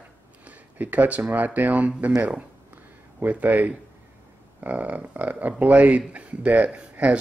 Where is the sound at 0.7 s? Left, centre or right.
Right.